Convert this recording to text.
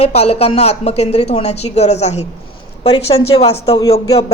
पालकांना आत्मकेंद्रित होण्याची गरज आहे. परीक्षांचे वास्तव, योग्य.